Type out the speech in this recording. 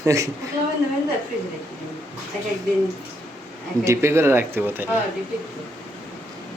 পোটলা বেঁধে বেঁধে ফ্রিজে রেখে দিই এক একদিন। ডিপে করে রাখতে হবে তাইলে। হ্যাঁ, ডিপে।